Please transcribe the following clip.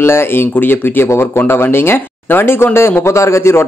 கூடிய PTA power கொண்ட வண்டிங்க. இந்த வண்டி கொண்டு 36 கத்தி.